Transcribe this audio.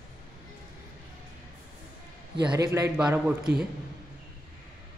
यह हर एक light 12 volt की है।